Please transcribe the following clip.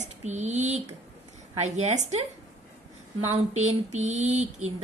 Peak, highest mountain peak in.